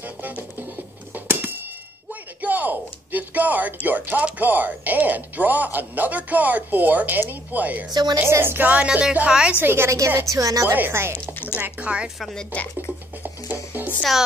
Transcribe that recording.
Way to go! Discard your top card and draw another card for any player. So when it says draw another card, so you gotta give it to another player. That card from the deck. So.